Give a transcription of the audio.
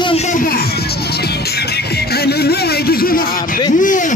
Barba. Grabe.